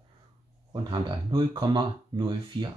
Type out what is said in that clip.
Und haben dann 0,04.